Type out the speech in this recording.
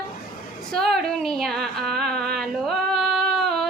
सोडून या आलो.